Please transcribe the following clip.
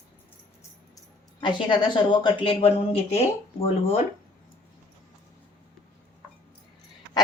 असेच आता सर्व कटलेट बनवून घेते गोल गोल.